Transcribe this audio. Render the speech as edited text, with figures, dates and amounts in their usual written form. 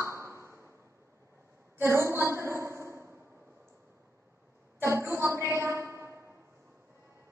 The Room on the Roof, The Blue Umbrella.